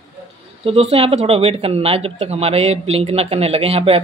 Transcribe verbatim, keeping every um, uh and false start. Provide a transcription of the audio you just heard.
तो दोस्तों यहाँ पे थोड़ा वेट करना है जब तक हमारा ये ब्लिंक ना करने लगे। यहाँ पे।